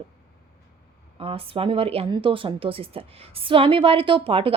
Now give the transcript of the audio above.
ఆ స్వామివారు ఎంతో సంతోషిస్తారు. స్వామివారితో పాటుగా.